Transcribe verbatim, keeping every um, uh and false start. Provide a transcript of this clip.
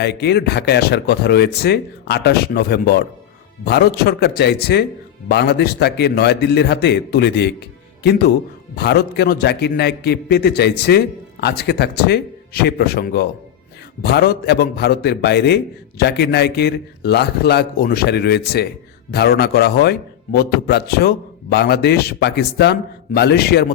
নায়েকের ঢাকায় আসার কথা রয়েছে আটাশ নভেম্বর। ভারত সরকার চাইছে বাংলাদেশ তাকে নয়াদিল্লির হাতে তুলে দিক, কিন্তু ভারত কেন জাকির নায়েককে পেতে চাইছে, আজকে থাকছে সে প্রসঙ্গ। ভারত এবং ভারতের বাইরে জাকির নায়েকের লাখ লাখ অনুসারী রয়েছে। ধারণা করা হয় মধ্যপ্রাচ্য, বাংলাদেশ, পাকিস্তান, মালয়েশিয়ার।